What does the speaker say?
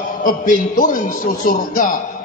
Pintu den su surga.